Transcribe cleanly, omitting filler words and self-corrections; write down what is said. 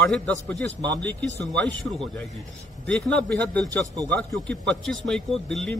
10:30 बजे इस मामले की सुनवाई शुरू हो जाएगी। देखना बेहद दिलचस्प होगा क्योंकि 25 मई को दिल्ली।